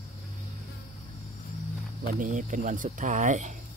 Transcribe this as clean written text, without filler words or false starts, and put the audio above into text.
วันนี้เป็นวันสุดท้าย